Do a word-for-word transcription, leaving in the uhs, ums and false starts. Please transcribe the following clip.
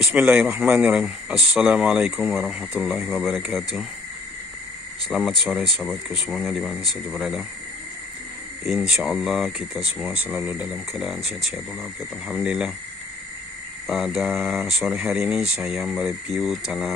Bismillahirrahmanirrahim. Assalamualaikum warahmatullahi wabarakatuh. Selamat sore sahabatku semuanya di mana saja berada. Insya Allah kita semua selalu dalam keadaan sehat-sehat walafiat. Alhamdulillah. Pada sore hari ini saya mereview tanah.